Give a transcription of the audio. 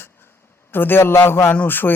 রদিয়াল্লাহু আনহু শুয়ে।